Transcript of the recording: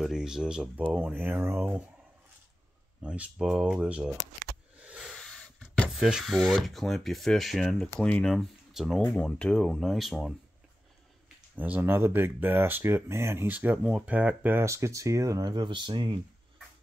Goodies. There's a bow and arrow. Nice bow. There's a fish board. You clamp your fish in to clean them. It's an old one too. Nice one. There's another big basket. Man, he's got more pack baskets here than I've ever seen.